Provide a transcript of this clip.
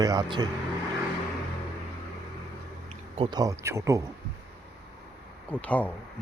আছে, কোথাও ছোট, কোথাও।